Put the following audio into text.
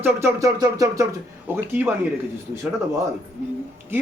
চাউর চাউর চাউর চাউর চাউর চাউর। ওকে কি বানিয়ে রেখেছিস তুই সেটা তো বল। কি?